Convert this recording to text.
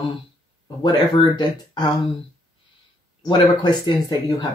Whatever questions that you have.